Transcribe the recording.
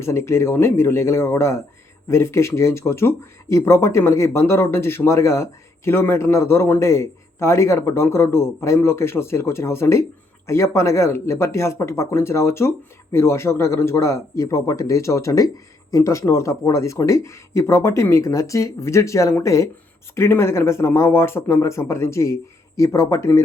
అన్ని క్లియర్గా ఉన్నాయి. మీరు లీగల్గా కూడా వెరిఫికేషన్ చేయించుకోవచ్చు. ఈ ప్రాపర్టీ మనకి బందర్ రోడ్ నుంచి సుమారుగా కిలోమీటర్న్నర దూరం ఉండే తాడిగడప డొంక రోడ్డు ప్రైమ్ లొకేషన్లో సేల్కి వచ్చిన హౌస్ అండి. అయ్యప్ప నగర్ లిబర్టీ హాస్పిటల్ పక్క నుంచి రావచ్చు. మీరు అశోక్ నగర్ నుంచి కూడా ఈ ప్రాపర్టీని రీచ్ అవ్వచ్చు అండి. ఇంట్రెస్ట్ ఉన్న వాళ్ళు తప్పకుండా తీసుకోండి. ఈ ప్రాపర్టీ మీకు నచ్చి విజిట్ చేయాలనుకుంటే స్క్రీన్ మీద కనిపిస్తున్న మా వాట్సాప్ నెంబర్కి సంప్రదించి ఈ ప్రాపర్టీని మీరు.